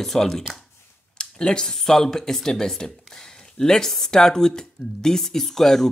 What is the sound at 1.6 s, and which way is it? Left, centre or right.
Speech, centre.